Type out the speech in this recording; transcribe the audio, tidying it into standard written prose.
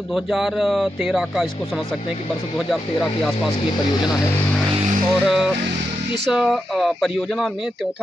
2013 का इसको समझ सकते हैं कि वर्ष 2013 के आसपास की ये परियोजना है और इस परियोजना में त्योंथा।